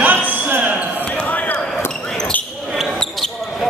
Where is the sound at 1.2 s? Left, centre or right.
Left.